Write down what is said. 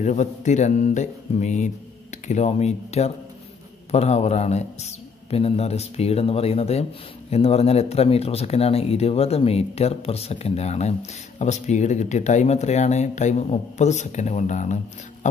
72 kilometre per ഹവറാണ്. പിന്നെന്താ പറയുക, speed എന്ന് പറയുന്നത് എന്ന് പറഞ്ഞാൽ എത്ര മീറ്റർ പെർ സെക്കൻഡാണ്? 20 metre per സെക്കൻഡാണ്. അപ്പോൾ സ്പീഡ് കിട്ടിയ ടൈം എത്രയാണ്? ടൈം 30 സെക്കൻഡ് കൊണ്ടാണ്.